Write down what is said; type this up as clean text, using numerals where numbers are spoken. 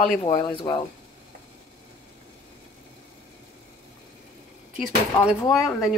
Olive oil as well. Teaspoon of olive oil, and then